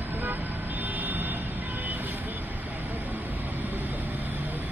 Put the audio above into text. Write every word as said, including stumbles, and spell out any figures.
(no speech)